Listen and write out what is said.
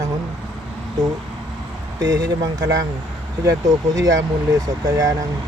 hontu te jayamaṅgalaṃ. Jayanto bodhiyā mūle sakyānaṃ